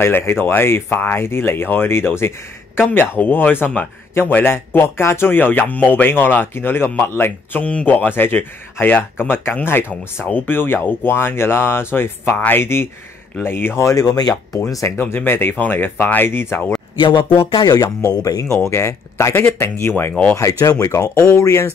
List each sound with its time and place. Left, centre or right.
0.0 s speech: left
14.0 s speech: left
14.7 s speech: left
15.1 s speech: left
17.6 s speech: left
18.1 s speech: left
18.7 s speech: left
20.3 s speech: left